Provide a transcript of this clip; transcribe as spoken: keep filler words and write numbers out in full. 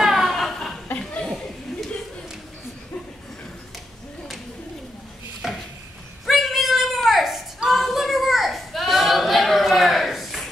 Bring me the liverwurst! The liverwurst! The liverwurst!